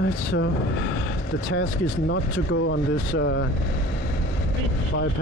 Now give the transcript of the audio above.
So the task is not to go on this bypass.